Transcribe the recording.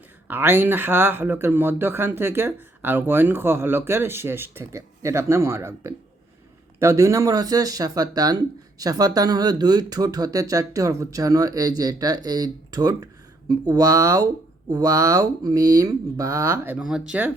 আইন হা হলকের মধ্যখান থেকে, আর গইন খ হলকের শেষ থেকে। এটা আপনার মনে রাখবেন। তা 2 নম্বর হচ্ছে শাফাতান। শাফাতান হলো দুই ঠোঁট হতে চারটি হরফ উচ্চারণ হয়। এই যে এটা, এই ঠোঁট, ওয়াও ওয়াও মিম বা এবং হচ্ছে।